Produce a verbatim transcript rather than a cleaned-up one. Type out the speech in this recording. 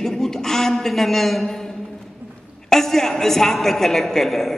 ልሙት አንድ ነን። እዚያ እሳት ተከለከለ።